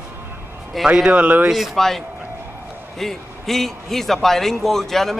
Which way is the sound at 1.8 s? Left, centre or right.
Centre.